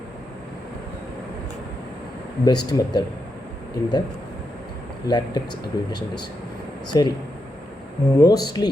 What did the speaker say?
Best method இந்த லாக்டெக்ஸ் agglutination test. சரி, mostly.